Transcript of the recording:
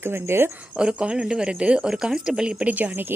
வந்து ஒரு கால் வந்து வருது. ஒரு கான்ஸ்டபிள் இப்படி ஜானகி.